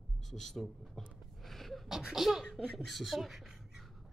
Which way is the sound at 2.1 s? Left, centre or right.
Centre.